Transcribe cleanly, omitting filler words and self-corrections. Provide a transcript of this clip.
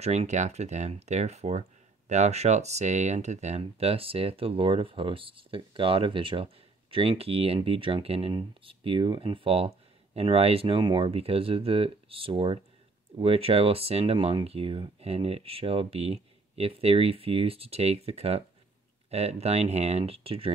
Drink after them. Therefore thou shalt say unto them, Thus saith the Lord of hosts, the God of Israel, Drink ye, and be drunken, and spew and fall, and rise no more, because of the sword which I will send among you. And it shall be, if they refuse to take the cup at thine hand to drink,